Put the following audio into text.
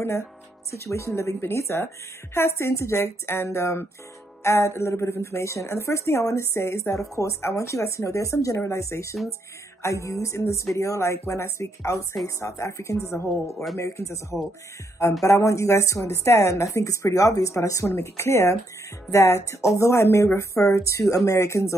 Situation living Benitta has to interject and add a little bit of information. And the first thing I want to say is that, of course, I want you guys to know there's some generalizations I use in this video. Like when I speak, I'll say South Africans as a whole or Americans as a whole. But I want you guys to understand, I think it's pretty obvious, but I just want to make it clear that although I may refer to Americans